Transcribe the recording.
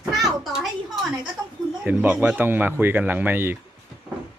ข้าวต่อให้ยี่ห้อไหนก็ต้องคุณต้อง เห็นบอกว่าต้องมาคุยกันหลังไมค์อีก